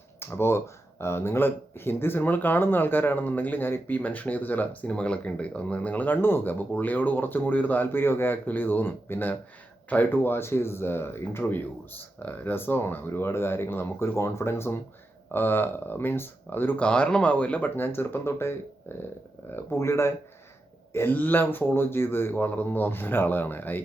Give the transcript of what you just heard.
അപ്പോൾ നിങ്ങൾ ഹിന്ദി സിനിമകൾ കാണുന്ന ആൾക്കാരാണെന്നുണ്ടെങ്കിൽ ഞാനിപ്പോൾ ഈ മെൻഷൻ ചെയ്ത ചില സിനിമകളൊക്കെ ഉണ്ട്, ഒന്ന് നിങ്ങൾ കണ്ടു നോക്കുക. അപ്പോൾ പുള്ളിയോട് കുറച്ചും കൂടി ഒരു താല്പര്യമൊക്കെ ആക്ച്വലി തോന്നും. പിന്നെ try to watch his interviews. രസമാണ് ഒരുപാട് കാര്യങ്ങൾ, നമുക്കൊരു കോൺഫിഡൻസും, മീൻസ് അതൊരു കാരണമാവില്ല. ബട്ട് ഞാൻ ചെറുപ്പം തൊട്ടേ പുള്ളിയുടെ എല്ലാം ഫോളോ ചെയ്ത് വളർന്നു വന്ന ഒരാളാണ്. ഐ.